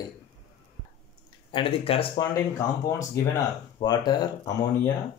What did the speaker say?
And the corresponding compounds given are water, ammonia,